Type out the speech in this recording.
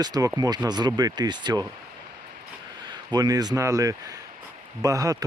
Висновок можна зробити із цього. Вони знали багато.